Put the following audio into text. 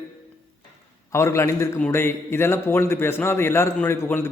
அவர்கள் அணிந்திருக்கும் உடை, இதெல்லாம் புகழ்ந்து பேசினா அது எல்லாருக்கும் முன்னாடி புகழ்ந்து.